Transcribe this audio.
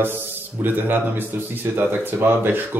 budete hrát na mistrovství světa, tak třeba ve škole.